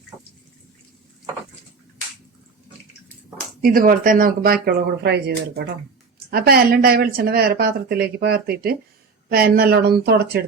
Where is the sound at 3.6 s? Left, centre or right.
Right.